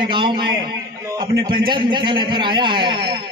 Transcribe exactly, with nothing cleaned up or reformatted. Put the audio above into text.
गांव में अपने पंचायत मुख्यालय पर आया है।